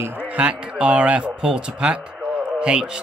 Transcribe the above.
HackRF PortaPack H.